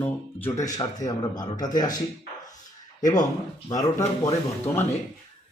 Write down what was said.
জোটের স্বার্থে আমরা 12টাতে আসি এবং 12টার পরে বর্তমানে।